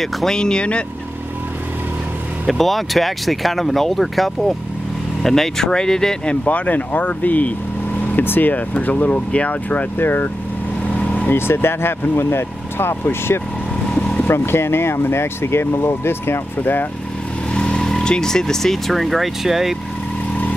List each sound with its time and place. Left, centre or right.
0.0 s speech: centre
2.5 s speech: centre
6.4 s speech: left
9.9 s speech: left
13.9 s vehicle: left
14.2 s speech: left
17.6 s speech: centre